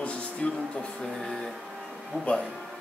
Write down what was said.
Was a student of Bubai.